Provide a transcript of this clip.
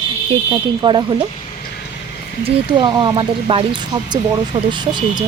Cake cutting করা হলো। যেহেতু আমাদের বাড়ির সবচেয়ে বড় সদস্য, সেই জন্য।